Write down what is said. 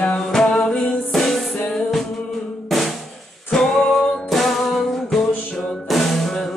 Haurra bizi zen, koka goxo.